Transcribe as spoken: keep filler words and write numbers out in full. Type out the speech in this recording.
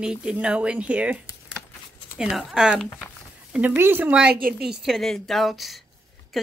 Need to know in here. You know, um, and the reason why I give these to the adults, 'cause